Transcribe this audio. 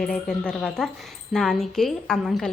వేడైపోయిన తర్వాత నానికి అన్నం కలిపి.